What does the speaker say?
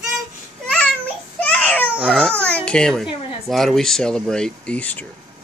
All right, Cameron, why do we celebrate Easter?